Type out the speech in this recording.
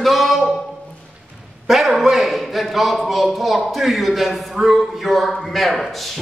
No better way that God will talk to you than through your marriage.